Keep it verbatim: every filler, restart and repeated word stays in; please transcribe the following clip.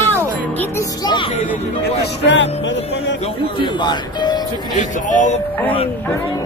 Get the strap. Okay, then you know Get the strap, motherfucker. Don't worry about it. It's all up front.